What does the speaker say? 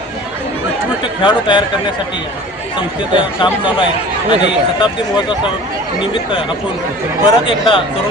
उत्कृष्ट खेळाडू तयार करण्यासाठी संस्थेचं काम चालू आहे आणि शताब्दी महोत्सवा निमित्त आपण परत एकदा तरुण.